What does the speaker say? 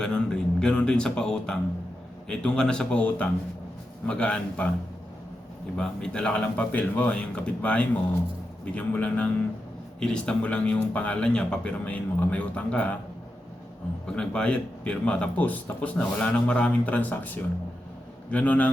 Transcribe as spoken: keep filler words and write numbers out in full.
Ganon rin. Ganon rin sa pautang. Eh, doon ka na sa pautang, magaan pa. Diba? May dala ka lang papel mo, yung kapitbahay mo, bigyan mo lang ng, ilista mo lang yung pangalan niya, papirmahin mo, may utang ka, ha? Oh, pag nagbayad, pirma, tapos, tapos na, wala nang maraming transaction. Ganon ang